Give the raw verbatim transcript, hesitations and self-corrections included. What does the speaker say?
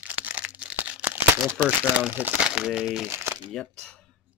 No first round hits today yet.